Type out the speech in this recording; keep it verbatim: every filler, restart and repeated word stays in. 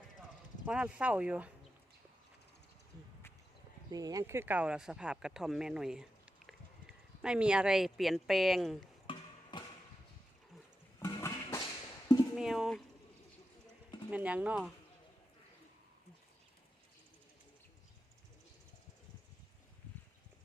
ว่าท่านเศร้าอยู่ นี่ยังคือเก่าละสภาพกระท่อมแม่หนุ่ย ไม่มีอะไรเปลี่ยนแปลง แมว แม่นหยังน้อ